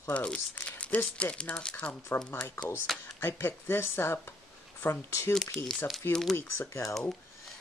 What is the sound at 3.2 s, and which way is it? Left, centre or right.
Speech, left.